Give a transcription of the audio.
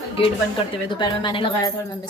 Gate बंद करते हुए दोपहर में मैंने लगाया था और मम्मी।